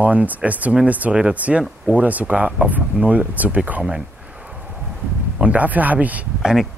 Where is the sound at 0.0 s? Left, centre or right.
Right.